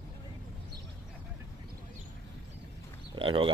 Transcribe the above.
Pra jogar.